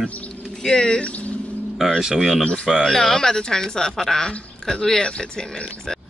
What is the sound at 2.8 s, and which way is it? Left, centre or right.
Speech, centre.